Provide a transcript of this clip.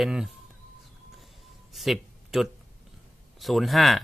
เป็น 10.05